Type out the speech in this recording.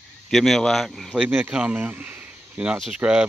Give me a like, leave me a comment. If you're not subscribed,